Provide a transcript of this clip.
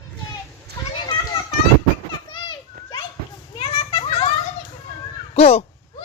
কো।